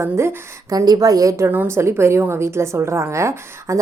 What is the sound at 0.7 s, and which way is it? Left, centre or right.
Speech, right.